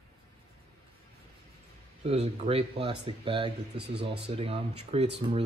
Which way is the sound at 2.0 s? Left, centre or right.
Right.